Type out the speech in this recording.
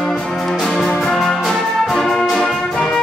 (no speech)